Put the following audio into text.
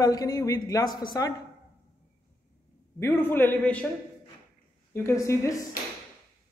Balcony with glass facade, beautiful elevation. You can see this.